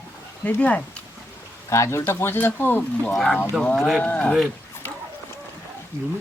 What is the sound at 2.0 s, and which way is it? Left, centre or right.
Speech, left.